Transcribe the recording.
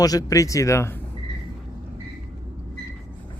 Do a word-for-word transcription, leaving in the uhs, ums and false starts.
Может прийти, да.